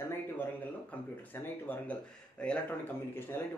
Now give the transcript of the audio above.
NIT వరంగల్లో computers, NIT Warangal electronic communication, NIT.